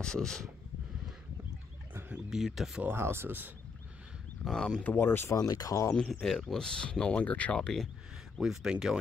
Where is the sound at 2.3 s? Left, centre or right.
Centre.